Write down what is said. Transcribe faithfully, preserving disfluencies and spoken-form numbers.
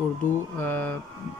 Urdu.